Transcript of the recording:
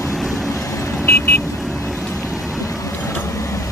(no speech)